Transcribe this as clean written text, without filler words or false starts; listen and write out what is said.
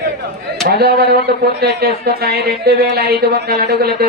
10వ రౌండ్ పూర్తి చేస్తున్నాయి. 2500 అడుగుల.